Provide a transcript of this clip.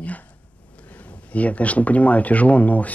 Я, конечно, понимаю, тяжело, но